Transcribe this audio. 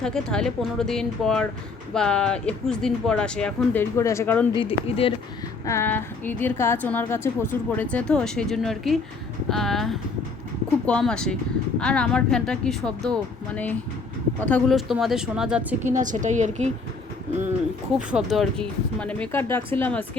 থাকে তাহলে 15 দিন পর বা 21 দিন পর আসে, এখন দেরি করে আসে, কারণ ঈদের কাজ ওনার কাছে প্রচুর পড়েছে, তো সেই জন্য আর কি খুব কম আসে। আর আমার ফ্যানটা কি শব্দ, মানে কথাগুলো তোমাদের শোনা যাচ্ছে কি না সেটাই আর কি, খুব শব্দ আর কি, মানে মেকার ডাকছিলাম আজকে।